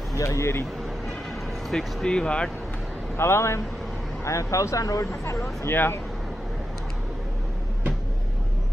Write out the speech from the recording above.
या ये रही 60 baht. Hello ma'am, I am Khao San Road. Yeah.